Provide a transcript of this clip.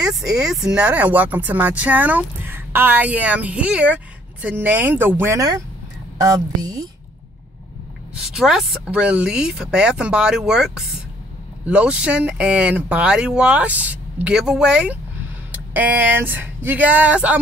This is Nuttah and welcome to my channel. I am here to name the winner of the Stress Relief Bath and Body Works lotion and body wash giveaway. And you guys, I'm